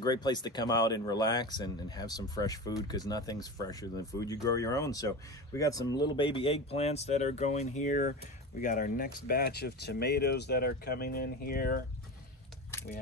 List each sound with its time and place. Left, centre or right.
0.0 s speech: centre; by 11.8 s left